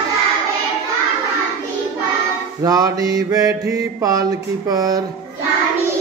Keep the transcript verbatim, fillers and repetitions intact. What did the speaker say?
रानी बैठी पालकी पर।